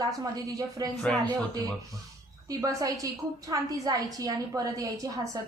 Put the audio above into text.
क्लासमध्ये तिचे फ्रेंड्स झाले होते. भरपूर. ती बसायची खूप छान, ती जायची आणि परत यायची हसत.